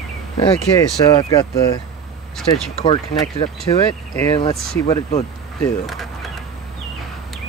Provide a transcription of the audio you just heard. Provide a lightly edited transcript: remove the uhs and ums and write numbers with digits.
Okay, so I've got the extension cord connected up to it, and let's see what it will do.